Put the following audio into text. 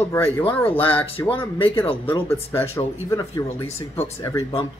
Celebrate, you want to relax, you want to make it a little bit special, even if you're releasing books every month.